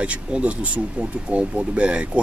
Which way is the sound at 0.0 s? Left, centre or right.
Right.